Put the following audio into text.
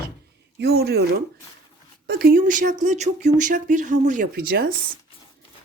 Yoğuruyorum. Bakın yumuşaklığı, çok yumuşak bir hamur yapacağız.